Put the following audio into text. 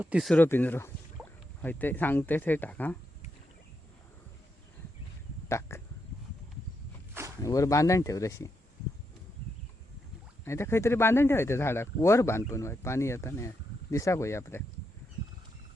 तिसरो पिंजरो हय ते सांगते थंय टाक. हा टाक आणि वर बांधण ठेव रशी, नाही तर खंयतरी बांधण ठेवायचं झाडाक वर बांध, पण वाय पाणी येता नाही दिसाक होय आपल्याक.